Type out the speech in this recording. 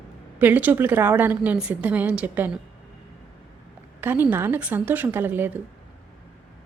పెళ్లి చూపులకి రావడానికి నేను సిద్ధమే అని చెప్పాను. కానీ నాన్నకు సంతోషం కలగలేదు.